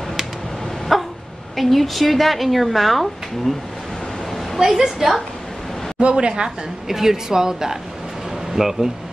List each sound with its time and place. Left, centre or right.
0.9 s dog: centre
1.6 s speech: centre
4.6 s a woman's voice: centre
5.9 s a woman's voice: right; by 8.9 s centre